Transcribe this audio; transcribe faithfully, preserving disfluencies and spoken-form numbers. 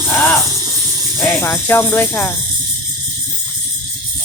อ้าว เฮ้ย ฝากช่องด้วยค่ะ